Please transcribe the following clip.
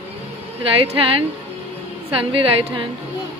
Right hand, Sanvi, right hand.